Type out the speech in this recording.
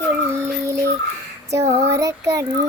ഉള്ളില് ചോര.